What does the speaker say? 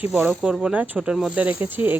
বড় করব না, ছোটোর মধ্যে রেখেছি।